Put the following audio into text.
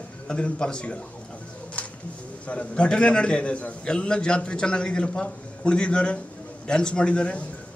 ಅದರಿಂದ ಫಲ ಸಿಗಲ್ಲ. ಘಟನೆ ನಡೆದಿದೆ, ಎಲ್ಲ ಜಾತ್ರೆ ಚೆನ್ನಾಗಿದೆಯಲ್ಲಪ್ಪ, ಕುಣಿದಿದ್ದಾರೆ, ಡ್ಯಾನ್ಸ್ ಮಾಡಿದ್ದಾರೆ.